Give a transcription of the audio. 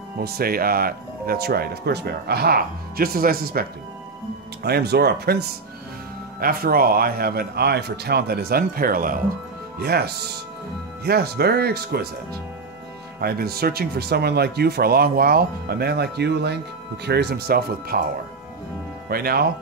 We'll say, that's right. Of course we are. Aha! Just as I suspected. I am Zora, Prince. After all, I have an eye for talent that is unparalleled. Yes. Yes, very exquisite. I have been searching for someone like you for a long while. A man like you, Link, who carries himself with power. Right now,